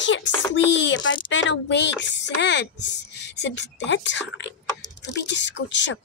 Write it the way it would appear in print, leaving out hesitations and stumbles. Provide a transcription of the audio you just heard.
Can't sleep. I've been awake since bedtime. Let me just go check.